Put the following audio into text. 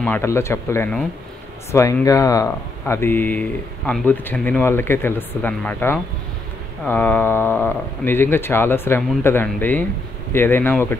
మాటల్లో చెప్పలేను. స్వయంగా అది అనుభూతి చెందిన వాళ్ళకే తెలుస్తుంది అన్నమాట. నిజంగా చాలా శ్రమ ఉంటుందండి ఏదైనా ఒకటి.